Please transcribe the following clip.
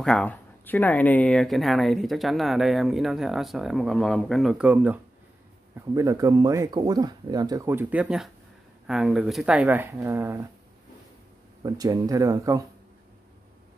Khảo. Chiếc này thì kiện hàng này thì chắc chắn là đây em nghĩ nó sẽ một cái nồi cơm rồi, không biết nồi cơm mới hay cũ thôi. Bây giờ em sẽ khô trực tiếp nhé. Hàng được gửi xách tay về, vận chuyển theo đường hàng không.